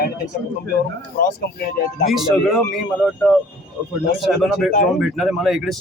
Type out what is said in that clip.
आणि त्यांच्या कुटुंबियावर cross complaint जे आहे ते दाखल झाली. मी सगळं, मला वाटतं फडणवीस साहेबांना जाऊन भेटणार आहे. मला इकडे.